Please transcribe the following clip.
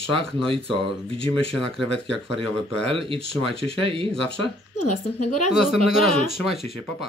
No i co? Widzimy się na krewetkiakwariowe.pl i trzymajcie się i zawsze do następnego razu. Do następnego razu. Trzymajcie się, pa pa.